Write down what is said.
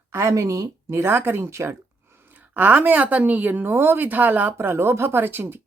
ఆమెని నిరాకరించాడు. ఆమె అతన్ని ఎన్నో విధాలా ప్రలోభపరిచింది.